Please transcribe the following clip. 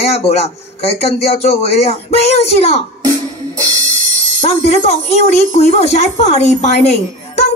影无啦？共伊干掉做伙了。袂用是咯。人伫咧讲养儿归母是爱百二拜呢。讲。